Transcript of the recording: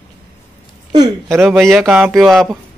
अरे भैया कहाँ पे हो आप?